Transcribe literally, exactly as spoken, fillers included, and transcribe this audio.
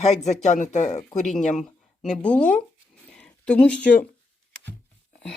Геть затягнуте корінням не було, тому що.